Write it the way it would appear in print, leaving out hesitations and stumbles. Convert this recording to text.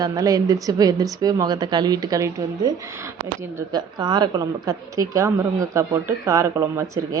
அதனால் எந்திரிச்சு போய் முகத்தை கழுவிட்டு கழுவிட்டு வந்து வெட்டின்னு இருக்கேன். காரக்குழம்பு கத்திரிக்காய் முருங்கைக்காய் போட்டு காரக்குழம்பு வச்சுருக்கேன்.